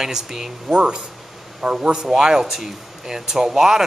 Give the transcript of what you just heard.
as being worth or worthwhile to you. And to a lot of